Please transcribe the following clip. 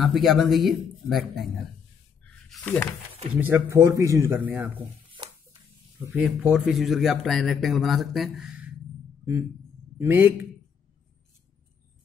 पे क्या बन गई है, रेक्टेंगल। ठीक है, इसमें सिर्फ 4 पीस यूज करने हैं आपको, तो फिर 4 पीस यूज करके आप रेक्टेंगल बना सकते हैं। मेक।